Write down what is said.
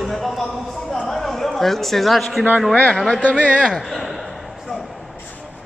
Vocês acham que nós não erra? Nós também erra.